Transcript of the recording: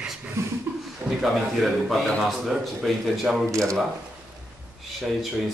O mică amintire din partea noastră cu penitenciarul Gherla. Și aici o